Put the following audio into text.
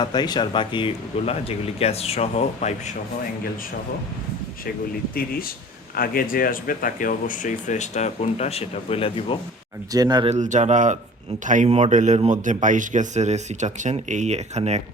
27, আর বাকিগুলা যেগুলি গ্যাস সহ, পাইপ সহ, অ্যাঙ্গেল সহ সেগুলি 30। আগে যে আসবে তাকে অবশ্যই ফ্রেশটা কোনটা সেটা বলে দিব। আর জেনারেল যারা থাই মডেলের মধ্যে 22 গ্যাসের এসি চাচ্ছেন, এই এখানে।